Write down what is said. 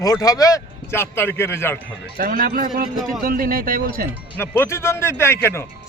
Vote হবে, 4 তারিখে result হবে। তার মানে আপনার কোনো প্রতিদ্বন্দ্বী নেই তাই বলছেন? না, প্রতিদ্বন্দ্বী নাই কেন?